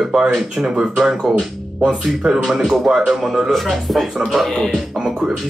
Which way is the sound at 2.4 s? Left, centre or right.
Centre.